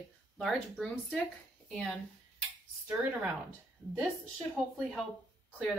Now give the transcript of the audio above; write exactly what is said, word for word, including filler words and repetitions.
Large broomstick and stir it around. This should hopefully help clear